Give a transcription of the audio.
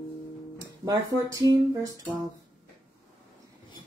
Mark 14, verse 12.